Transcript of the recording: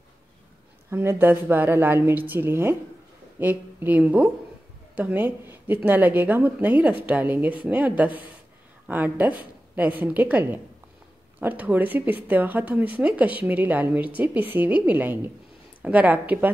हमने 10-12 लाल मिर्ची ली है, एक नींबू, तो हमें जितना लगेगा हम उतना ही रस डालेंगे इसमें, और 8-10 लहसुन के कलियाँ, और थोड़े सी पिसते वक्त हम इसमें कश्मीरी लाल मिर्ची पिसी हुई मिलाएंगे। अगर आपके पास।